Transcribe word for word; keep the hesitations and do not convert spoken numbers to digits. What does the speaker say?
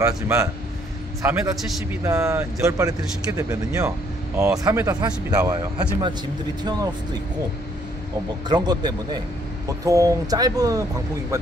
말하지만 사 미터 칠십이나 이제 여덟 팔레트를 싣게 되면은요, 어, 사 미터 사십이 나와요. 하지만 짐들이 튀어나올 수도 있고, 어, 뭐 그런 것 때문에 보통 짧은 광폭.